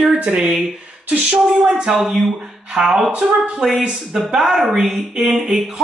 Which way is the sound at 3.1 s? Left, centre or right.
Right.